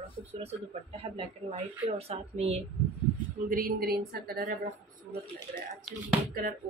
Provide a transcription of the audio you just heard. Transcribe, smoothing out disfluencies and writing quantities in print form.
बड़ा खूबसूरत सा दुपट्टा है black and white पे और साथ में ये ग्रीन ग्रीन सा कलर है, बड़ा खूबसूरत लग रहा है। अच्छा जी, एक कलर।